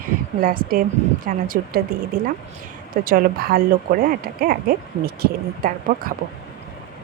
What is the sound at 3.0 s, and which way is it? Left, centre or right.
Speech, right.